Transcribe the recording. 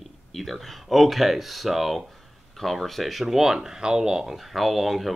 either. Okay, so conversation one. How long? How long have